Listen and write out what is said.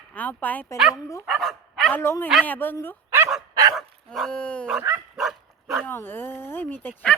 เอาไป ไปลงดู เอาลงให้แม่เบิ่งดู เออ พี่น้องเอ้ย มีแต่ขี้